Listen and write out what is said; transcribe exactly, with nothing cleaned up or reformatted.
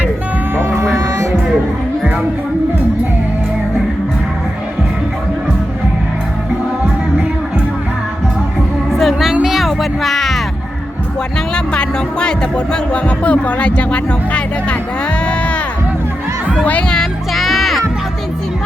ของน้องแวงน้ำพูนะครับ เสื่องนางแมวเพิ่นว่า ขวดนางลำบานหนองควายตำบลวังหลวงอำเภอบ่อไร่จังหวัดหนองคายเด้อค่ะเด้อ สวยงามจ้า เอาตินสิน